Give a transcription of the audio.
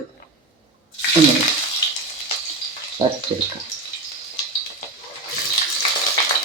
ഒന്ന് വറുത്തെടുക്കാം.